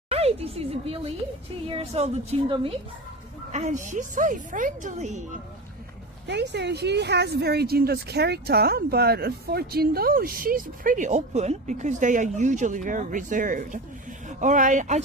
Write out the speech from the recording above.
Hi, this is Billy, 2 years old Jindo mix, and she's so friendly. They say she has very Jindo's character, but for Jindo, she's pretty open because they are usually very reserved. All right, I